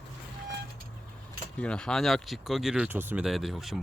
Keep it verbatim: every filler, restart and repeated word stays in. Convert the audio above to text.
여기는 한약 찌꺼기를 줬습니다. 애들이 혹시.